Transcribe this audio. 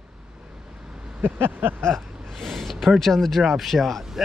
Perch on the drop shot.